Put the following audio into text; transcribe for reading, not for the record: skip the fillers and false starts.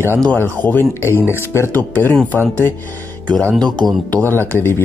Mirando al joven e inexperto Pedro Infante llorando con toda la credibilidad.